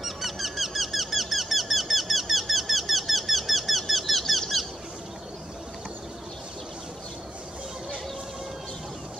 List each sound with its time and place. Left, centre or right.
0.0 s squeak: centre